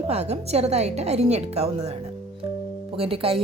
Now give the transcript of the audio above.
ഭാഗം ചെറുതായിട്ട് അരിഞ്ഞെടുക്കാവുന്നതാണ്. എന്റെ കയ്യിൽ.